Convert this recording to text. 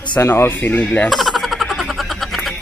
Sana all feeling blessed.